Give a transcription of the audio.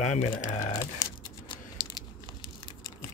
I'm going to add.